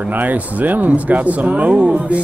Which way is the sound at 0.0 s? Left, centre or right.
Right.